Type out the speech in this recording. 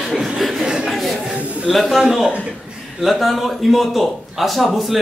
ラタの妹アシャ・ボスレ。